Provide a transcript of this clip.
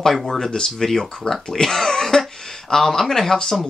I worded this video correctly. I'm going to have some